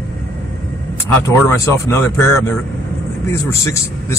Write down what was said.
I'll have to order myself another pair of them. These were six. This